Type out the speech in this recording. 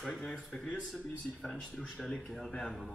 Freut mich, euch zu begrüßen bei unserer Fensterausstellung GLBM.